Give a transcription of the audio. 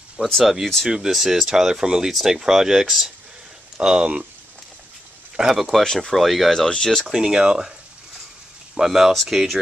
What's up, YouTube? This is Tyler from Elite Snake Projects. I have a question for all you guys. I was just cleaning out my mouse cage.